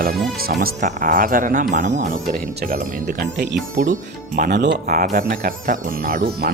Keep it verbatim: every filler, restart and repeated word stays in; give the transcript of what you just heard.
సమస్త ఆదరణ మనము అనుగ్రహించగలము. ఎందుకంటే ఇప్పుడు మనలో ఆదరణకర్త ఉన్నాడు. మన.